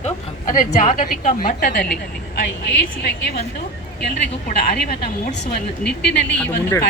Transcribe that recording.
ಆದರೆ ಜಾಗತಿಕ ಮಟ್ಟದಲ್ಲಿ ಆ ಏಡ್ಸ್ ಬಗ್ಗೆ ಒಂದು ಎಲ್ರಿಗೂ ಕೂಡ ಅರಿವನ್ನು ಮೂಡಿಸುವ ನಿಟ್ಟಿನಲ್ಲಿ ಈ ಒಂದು.